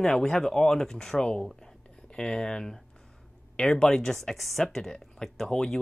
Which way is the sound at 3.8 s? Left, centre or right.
Centre.